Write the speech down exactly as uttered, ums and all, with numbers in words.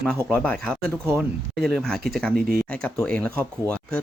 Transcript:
มา หกร้อย บาทครับเพื่อนทุกคนก็อย่าลืมหากิจกรรมดีๆให้กับตัวเองและครอบครัวเพื่อ